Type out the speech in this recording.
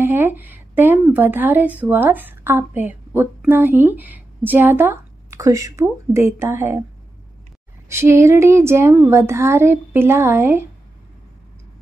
है તેમ વધારે સુવાસ આપે, उतना ही ज़्यादा खुशबू देता है। શેરડી જેમ વધારે પિલાય।